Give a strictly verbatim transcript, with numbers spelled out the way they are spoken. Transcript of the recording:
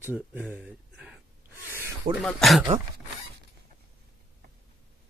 えー、俺まだ、